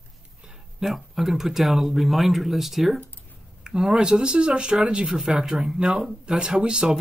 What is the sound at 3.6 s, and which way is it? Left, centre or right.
Speech, centre.